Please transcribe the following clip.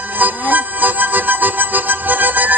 Yan.